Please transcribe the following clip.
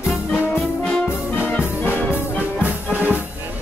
(no speech)